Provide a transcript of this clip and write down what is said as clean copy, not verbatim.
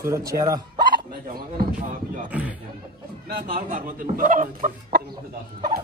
خوبصورت چہرہ۔ میں جاواں گا نا، آپ ہی جا کے لے کے آواں۔ میں کال کرنا تینوں، بس میں تینوں فیر دس۔